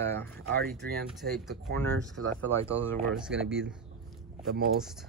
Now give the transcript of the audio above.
I already 3M taped the corners because I feel like those are where it's gonna be the most.